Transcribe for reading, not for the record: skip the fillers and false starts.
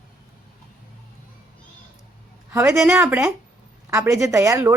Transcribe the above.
હવે તેને આપણે જે તૈયાર લોટ